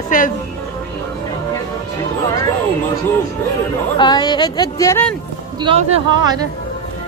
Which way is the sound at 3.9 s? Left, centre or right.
Centre.